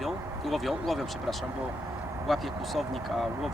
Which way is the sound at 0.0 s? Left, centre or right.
Centre.